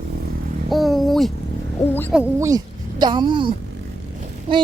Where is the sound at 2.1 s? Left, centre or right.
Centre.